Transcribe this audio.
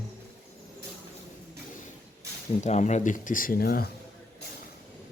কিন্তু আমরা দেখতেছি না।